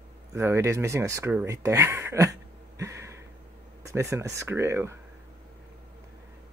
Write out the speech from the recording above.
Though it is missing a screw right there. It's missing a screw.